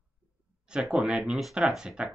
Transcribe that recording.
Церковная администрация, так.